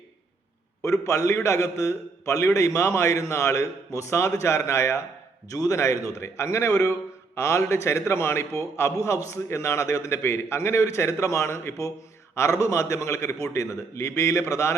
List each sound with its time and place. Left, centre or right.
0.8 s a man's voice: left